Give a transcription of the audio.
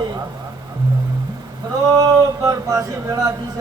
બરોબર પાછી વેળા.